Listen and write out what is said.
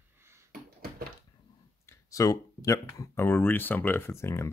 So, yep, I will reassemble everything and